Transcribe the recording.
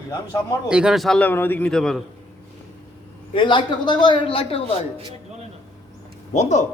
আমি সাপ মারবো। এখানে সারলে হবে না, ওইদিক নিতে পারো। এই লাইটটা কোথায় ভাই? এই লাইটটা কোথায়? বন্ধ।